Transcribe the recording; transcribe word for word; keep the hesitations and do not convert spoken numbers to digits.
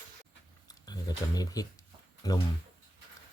อันนี้ก็จะมีพริกหนุ่ม